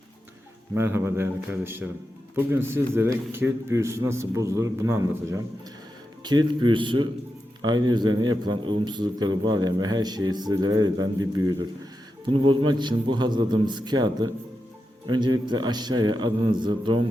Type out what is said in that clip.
Merhaba değerli kardeşlerim. Bugün sizlere kilit büyüsü nasıl bozulur bunu anlatacağım. Kilit büyüsü aile üzerine yapılan olumsuzlukları bağlayan ve her şeyi size delalet eden bir büyüdür. Bunu bozmak için bu hazırladığımız kağıdı öncelikle aşağıya adınızı, doğum